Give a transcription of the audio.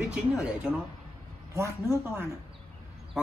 Chính là để cho nó thoát nước các bạn ạ.